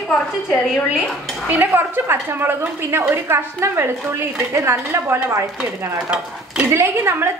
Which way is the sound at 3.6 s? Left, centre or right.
Right.